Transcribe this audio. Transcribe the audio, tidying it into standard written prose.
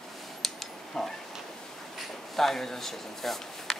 好，大约就写成这样。